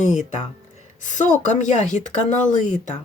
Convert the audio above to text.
Соком ягідка налита.